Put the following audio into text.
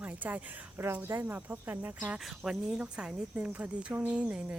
หายใจเราได้มาพบกันนะคะ วันนี้นกสายนิดนึงพอดีช่วงนี้เหนื่อยๆ